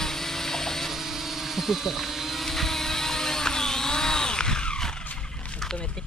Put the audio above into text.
Automatic.